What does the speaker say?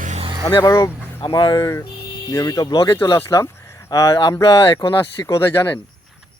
আমি আবারও আমার নিয়মিত ব্লগে চলে আসলাম। আর আমরা এখন আসছি কোথায় জানেন?